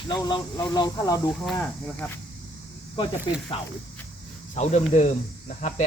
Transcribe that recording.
เราถ้าเราดูข้างล่างนะครับ ก็จะเป็นเสาเดิมๆนะครับแต่